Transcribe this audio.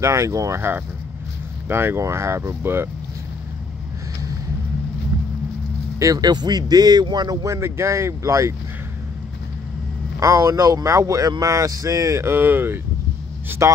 That ain't gonna happen. That ain't gonna happen. But if we did want to win the game, like, I don't know, man. I wouldn't mind seeing start.